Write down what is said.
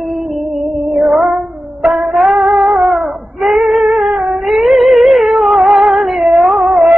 ربنا اغفر لي.